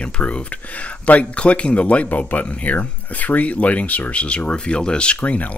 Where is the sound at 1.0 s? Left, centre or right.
Left.